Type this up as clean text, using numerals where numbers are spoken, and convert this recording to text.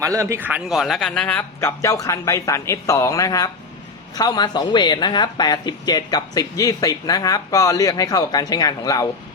มาเริ่มที่คันก่อนแล้วกันนะครับ กับเจ้าคัน Bison S2 นะครับ เข้ามา 2 weight นะครับ 87 กับ 10 20 นะครับ ก็เลือกให้เข้ากับการใช้งานของเรา